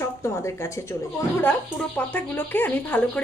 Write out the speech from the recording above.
সব তোমাদের কাছে চলে যাবে। বন্ধুরা, পুরো পাতাগুলোকে আমি ভালো করে